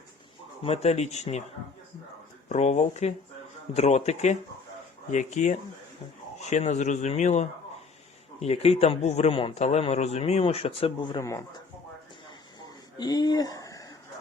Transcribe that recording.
Металічні проволоки, дротики, які ще не зрозуміло, який там був ремонт. Але ми розуміємо, що це був ремонт. І